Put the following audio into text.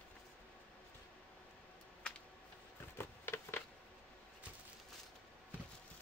(no speech)